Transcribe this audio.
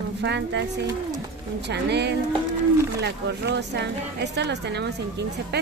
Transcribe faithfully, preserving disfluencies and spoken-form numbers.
Un Fantasy, un Chanel, un Laco Rosa. Estos los tenemos en quince pesos.